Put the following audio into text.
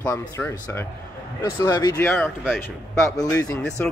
Plumbed through, so we'll still have EGR activation, but we're losing this little